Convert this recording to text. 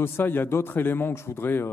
De ça, il y a d'autres éléments que je voudrais